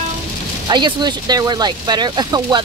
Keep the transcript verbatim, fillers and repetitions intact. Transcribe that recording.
I just wish there were like better weather.